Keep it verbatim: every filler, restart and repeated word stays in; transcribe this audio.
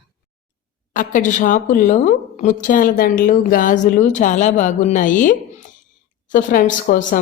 అక్కడి షాపుల్లో ముత్యాల దండలు, గాజులు చాలా బాగున్నాయి. సో ఫ్రెండ్స్ కోసం.